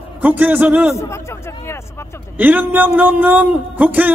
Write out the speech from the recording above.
국회에서는 70명 넘는 국회의원.